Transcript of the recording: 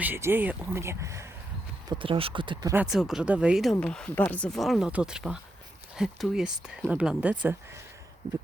Się dzieje u mnie. Po troszku te prace ogrodowe idą, bo bardzo wolno to trwa. Tu jest na blandece.